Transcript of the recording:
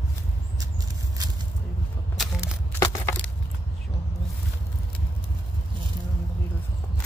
Riegelverpackung. Noch eine andere Riegelverpackung.